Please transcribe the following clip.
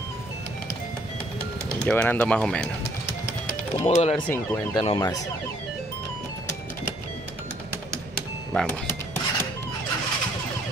Yo ganando más o menos. Como $1.50 nomás. Vamos.